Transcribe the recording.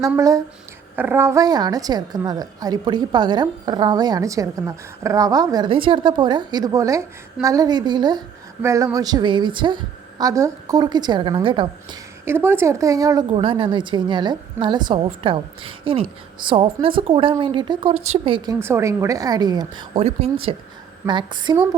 നമ്മൾ റവയാണ് ചേർക്കുന്നത്. അരിപ്പൊടിക്ക് പകരം റവയാണ് ചേർക്കുന്നത്. റവ വെറുതെ ചേർത്താൽ പോരാ, ഇതുപോലെ നല്ല രീതിയിൽ വെള്ളമൊഴിച്ച് വേവിച്ച് അത് കുറുക്കി ചേർക്കണം കേട്ടോ. ഇതുപോലെ ചേർത്ത് കഴിഞ്ഞാലുള്ള ഗുണം എന്നാന്ന് വെച്ച് കഴിഞ്ഞാൽ നല്ല സോഫ്റ്റാവും. ഇനി സോഫ്റ്റ്നെസ് കൂടാൻ വേണ്ടിയിട്ട് കുറച്ച് ബേക്കിംഗ് സോഡയും കൂടെ ആഡ് ചെയ്യാം. ഒരു പിഞ്ച് മാക്സിമം.